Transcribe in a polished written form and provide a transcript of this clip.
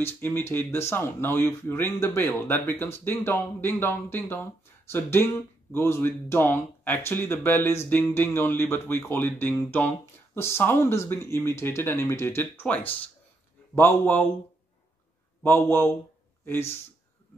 Which imitate the sound. Now if you ring the bell, that becomes ding dong, ding dong, ding dong. So ding goes with dong. Actually the bell is ding ding only, but we call it ding dong. The sound has been imitated and imitated twice. Bow wow, bow wow is